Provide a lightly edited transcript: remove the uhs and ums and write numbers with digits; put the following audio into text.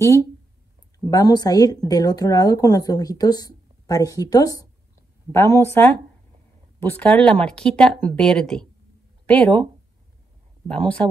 Y vamos a ir del otro lado con los ojitos parejitos. Vamos a buscar la marquita verde, pero vamos a